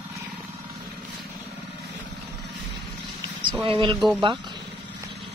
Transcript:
So I will go back.